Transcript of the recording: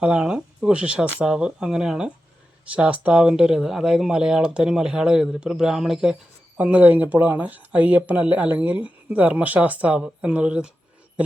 അതാണ് കുഷിശാസ്താവ്. അങ്ങനെയാണ് ശാസ്താവിന്റെ ഒരു ഇത്. അതായത് മലയാളത്തിന് മലയാളം എഴുതൽ. ഇപ്പോൾ ഒരു ബ്രാഹ്മണിക്ക് വന്നു കഴിഞ്ഞപ്പോഴാണ് അയ്യപ്പൻ അല്ലെങ്കിൽ ധർമ്മശാസ്താവ് എന്നുള്ളൊരു.